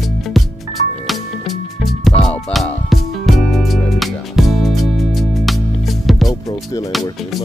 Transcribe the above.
And bow, bow. Rabbit down. GoPro still ain't working.